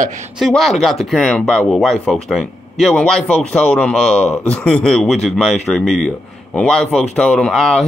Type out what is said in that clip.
See, Wiley got the caring about what white folks think. Yeah, when white folks told him, which is mainstream media, when white folks told him, oh,